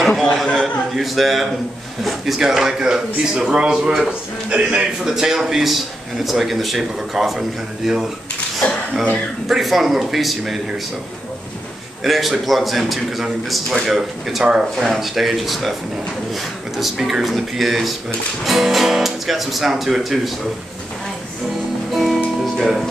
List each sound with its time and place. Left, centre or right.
0.0 s a sound: centre
0.6 s a man's voice: centre; by 4.8 s right
5.0 s speech: centre
9.5 s speech: centre
12.0 s speech: centre
16.7 s speech: centre
22.1 s music: centre